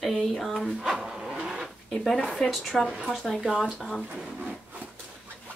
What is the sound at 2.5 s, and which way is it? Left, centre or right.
Speech, centre.